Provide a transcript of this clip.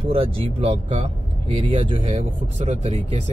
पूरा जी ब्लॉक का एरिया जो है वो खूबसूरत तरीके से।